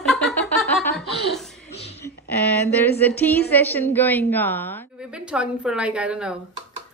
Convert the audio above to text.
And there is a tea session going on. We've been talking for like, I don't know,